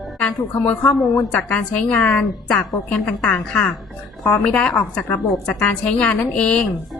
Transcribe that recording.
การถูกขโมยข้อมูลจากการใช้งานจากโปรแกรมต่างๆ ค่ะ เพราะไม่ได้ออกจากระบบจากการใช้งานนั่นเอง